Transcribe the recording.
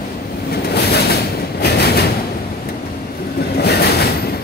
(no speech)